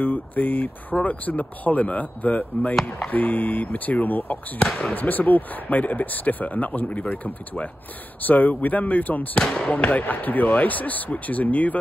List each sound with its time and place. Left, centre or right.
0.0 s speech: left
2.7 s speech: centre
3.1 s speech: left
4.6 s speech: centre
4.9 s speech: left
9.4 s speech: centre
9.8 s speech: left